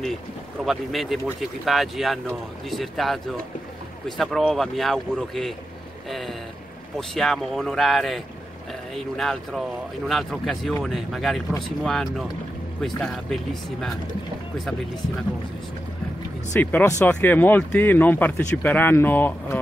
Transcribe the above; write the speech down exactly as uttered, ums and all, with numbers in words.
Probabilmente molti equipaggi hanno disertato questa prova, mi auguro che eh, possiamo onorare eh, in un altro, in un'altra occasione, magari il prossimo anno, questa bellissima, questa bellissima cosa, insomma. Eh. Quindi... Sì, però so che molti non parteciperanno.